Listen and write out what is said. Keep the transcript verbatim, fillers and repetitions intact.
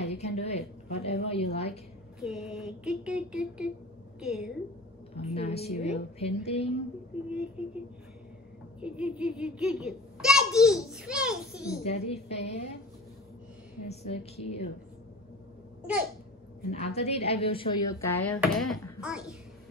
You can do it whatever you like. Do, do, do, do, do, do. Oh, now she will painting. Do, do, do, do, do, do. Daddy's face. Daddy face. That's so cute. No. And after this, I will show you guys, okay? I.